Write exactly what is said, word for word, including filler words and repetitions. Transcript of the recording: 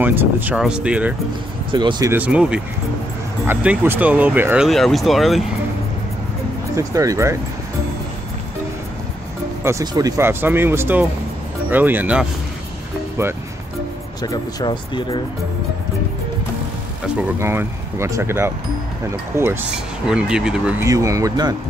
Going to the Charles Theater to go see this movie. I think we're still a little bit early. Are we still early? six thirty, right? Oh, six forty-five. So I mean, we're still early enough, but check out the Charles Theater. That's where we're going. We're gonna check it out. And of course, we're gonna give you the review when we're done.